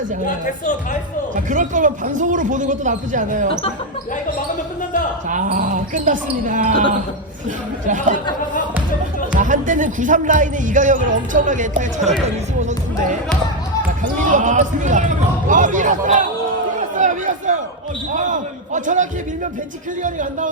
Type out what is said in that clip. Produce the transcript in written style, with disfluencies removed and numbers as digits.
야, 됐어, 다 했어. 자, 그럴 거면 방송으로 보는 것도 나쁘지 않아요. 야, 이거 막으면 끝난다. 자, 끝났습니다. 자, 한때는 93 라인의 이강혁을 엄청나게 애타게 찾았던 이승호 선수인데, 자, 강민우가 또 뺐습니다. 아, 밀었어요! 밀었어요! 밀었어요! 저렇게 밀면 벤치 clearing 안 나오.